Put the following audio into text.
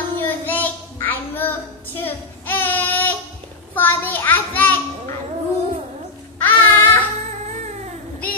Music, I move to A. For the attack, I move R.